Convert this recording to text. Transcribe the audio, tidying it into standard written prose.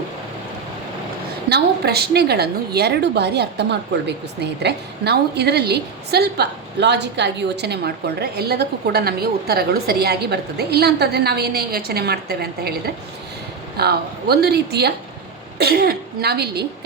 ನಾವು ಪ್ರಶ್ನೆಗಳನ್ನು ಎರಡು ಬಾರಿ ಅರ್ಥ ಮಾಡ್ಕೊಳ್ಬೇಕು ಸ್ನೇಹಿತರೆ. ನಾವು ಇದರಲ್ಲಿ ಸ್ವಲ್ಪ ಲಾಜಿಕ್ ಆಗಿ ಯೋಚನೆ ಮಾಡಿಕೊಂಡ್ರೆ ಎಲ್ಲದಕ್ಕೂ ಕೂಡ ನಮಗೆ ಉತ್ತರಗಳು ಸರಿಯಾಗಿ ಬರ್ತದೆ. ಇಲ್ಲ ಅಂತಂದರೆ ನಾವೇನೇ ಯೋಚನೆ ಮಾಡ್ತೇವೆ ಅಂತ ಹೇಳಿದರೆ, ಒಂದು ರೀತಿಯ ನಾವಿಲ್ಲಿ.